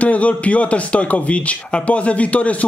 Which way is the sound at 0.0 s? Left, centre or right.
Left.